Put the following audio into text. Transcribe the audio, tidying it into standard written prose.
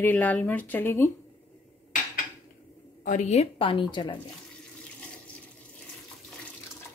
लाल मिर्च चली गई और ये पानी चला गया।